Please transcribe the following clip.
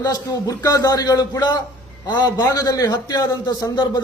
ಒಂದಷ್ಟು ಬುರ್ಕಾಧಾರಿಗಳು ಕೂಡ ಆ ಭಾಗದಲ್ಲಿ ಹತ್ಯೆಯಾದಂಥ ಸಂದರ್ಭದಲ್ಲಿ.